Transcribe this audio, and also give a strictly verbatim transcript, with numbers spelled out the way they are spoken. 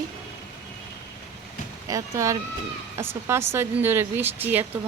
এত আর আজকে পাঁচ ছয় দিন ধরে বৃষ্টি, এত।